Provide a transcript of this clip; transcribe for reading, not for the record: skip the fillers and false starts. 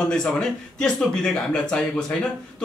भने त्यस्तो विधेयक हामीलाई चाहिएको छैन।